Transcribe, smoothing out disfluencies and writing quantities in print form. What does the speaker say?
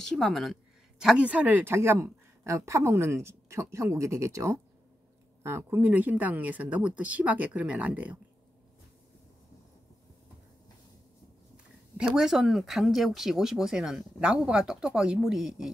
심하면은 자기 살을 자기가 파먹는 형국이 되겠죠. 국민의힘당에서 너무 또 심하게 그러면 안 돼요. 대구에서 온 강재욱 씨 55세는 나 후보가 똑똑하고 인물이